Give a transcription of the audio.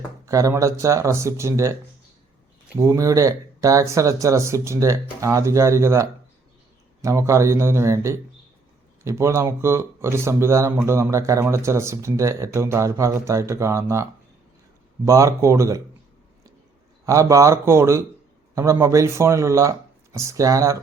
കരമടച്ച റെസിപ്റ്റിന്റെ, ഭൂമിയുടെ ടാക്സ് അടച്ച റെസിപ്റ്റിന്റെ ആധികാരികത നമുക്കറിയുന്നതിന് വേണ്ടി ഇപ്പോൾ നമുക്ക് ഒരു സംവിധാനമുണ്ട്. നമ്മുടെ കരമടച്ച റെസിപ്റ്റിന്റെ ഏറ്റവും താഴ്ഭാഗത്തായിട്ട് കാണുന്ന ബാർ കോഡുകൾ, ആ ബാർ കോഡ് നമ്മുടെ മൊബൈൽ ഫോണിലുള്ള സ്കാനർ.